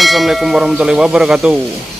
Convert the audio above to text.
Assalamualaikum warahmatullahi wabarakatuh.